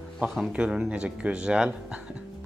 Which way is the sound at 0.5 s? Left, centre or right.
Centre.